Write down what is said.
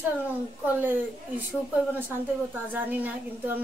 করলে সুখ হইব না শান্তি হইব তা জানি না, কিন্তু।